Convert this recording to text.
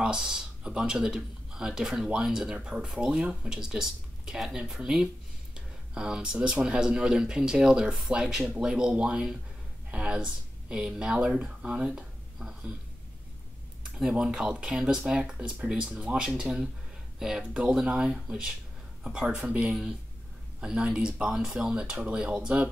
Across a bunch of the different wines in their portfolio, which is just catnip for me. So this one has a Northern Pintail. Their flagship label wine has a mallard on it. They have one called Canvasback that's produced in Washington. They have Goldeneye, which, apart from being a 90s Bond film that totally holds up,